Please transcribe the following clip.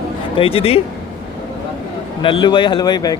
खयची ती? नल्लूबाई हलवाई बॅग.